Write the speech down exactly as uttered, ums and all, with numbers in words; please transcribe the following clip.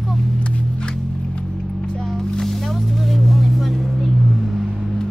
Cool. So, and that was the really only fun thing.